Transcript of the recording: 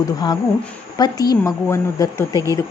ಹಾಗೂ ಪತಿ ಮಗುವನ್ನು ದತ್ತು ತೆಗೆದುಕೊಳ್ಳ.